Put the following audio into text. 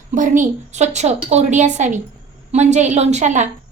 भरणी स्वच्छ कोरडी असावी, म्हणजे लोणच्याला.